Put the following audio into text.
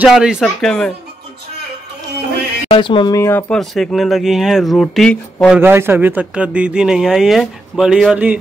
जा रही सबके में। गाइस मम्मी यहाँ पर सेकने लगी है रोटी। और गाइस अभी तक का दीदी नहीं आई है बड़ी वाली।